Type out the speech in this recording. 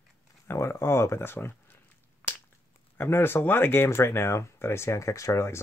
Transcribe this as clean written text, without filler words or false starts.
I'll open this one. I've noticed a lot of games right now that I see on Kickstarter, like